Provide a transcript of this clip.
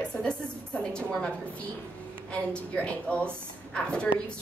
So this is something to warm up your feet and your ankles after you've